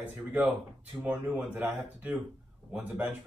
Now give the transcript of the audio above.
Guys, here we go. Two more new ones that I have to do. One's a bench